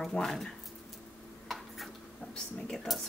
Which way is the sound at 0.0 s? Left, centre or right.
Centre.